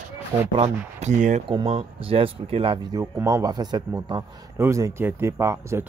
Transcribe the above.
Comprendre bien comment j'ai expliqué la vidéo, comment on va faire cette montant. Ne vous inquiétez pas, j'ai tout.